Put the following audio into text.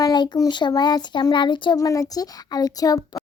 আলাইকুম সবাই, আজকে আমরা আলু চপ বানাচ্ছি। আলু চপ।